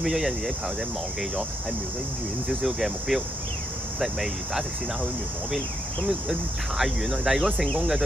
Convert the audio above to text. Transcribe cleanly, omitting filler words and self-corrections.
變咗有陣時啲朋友仔忘記咗係瞄準遠少少嘅目標，例如打直線啊，去瞄嗰邊，咁有啲太遠啦。但係如果成功嘅對。